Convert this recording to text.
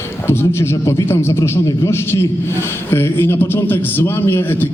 Pozwólcie, że powitam zaproszonych gości i na początek złamię etykietę.